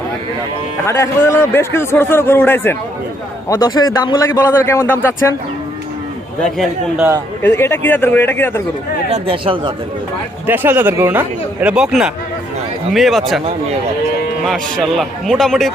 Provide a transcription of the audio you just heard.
হাটে আসলে বেশ কিছু ছোট ছোট গরু উঠাইছেন। আমার দর্শকের দামগুলো কি বলা যাবে, কেমন দাম চাচ্ছেন? দেখেন কোনটা। এটা কি জাতের গরু? এটা কি জাতের গরু? এটা দেশাল জাতের গরু। দেশাল জাতের গরু না? এটা বকনা মেয়ে বাচ্চা? মেয়ে বাচ্চা। মাশাআল্লাহ, মোটামুটি।